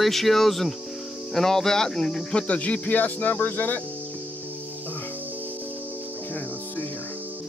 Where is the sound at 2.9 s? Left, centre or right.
Left.